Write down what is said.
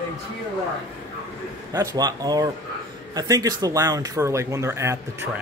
That's why, or I think it's the lounge for like when they're at the track.